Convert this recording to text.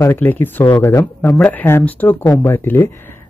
പാർക്കിലേക്ക് സ്വാഗതം. നമ്മുടെ ഹാംസ്റ്റർ കോമ്പാറ്റിൽ